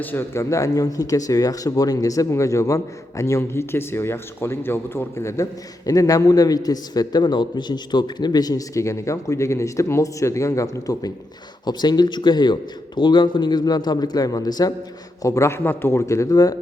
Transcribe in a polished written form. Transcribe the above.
Xayrlashayotganda "안녕히 계세요", yaxshi boring desa, bunga javoban "안녕히 계세요", yaxshi qoling javobi to'g'ri keladi. Endi namunaviy test sifatida mana 60-topikni beshinchisi kelgan ekan. Quyidagini eshitib, mos tushadigan gapni toping. Xo'p, 생일 축하해요, tug'ilgan kuningiz bilan tabriklayman desa, xo'p, rahmat to'g'ri keladi va.